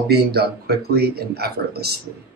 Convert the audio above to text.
Being done quickly and effortlessly.